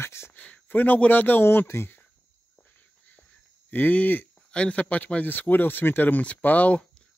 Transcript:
Foi inaugurada ontem. E aí nessa parte mais escura é o cemitério municipal.